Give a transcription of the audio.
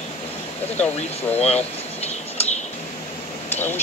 I think I'll read for a while. I wish.